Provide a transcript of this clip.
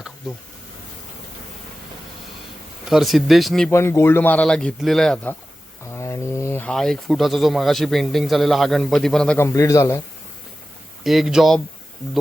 दाखवतो. तर सिद्धेशनी पण गोल्ड मारायला घेतलेला आहे आता. आणि हा 1 फुटाचा जो मगाशी पेंटिंग चाललेला, हा गणपती पण आता कंप्लीट झाला आहे. एक जॉब.